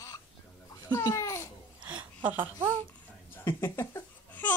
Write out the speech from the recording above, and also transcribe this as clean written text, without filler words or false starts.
Ha ha ha.